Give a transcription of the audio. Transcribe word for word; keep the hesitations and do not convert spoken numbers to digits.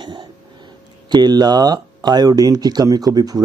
केला आयोडीन की कमी को भी पूरा।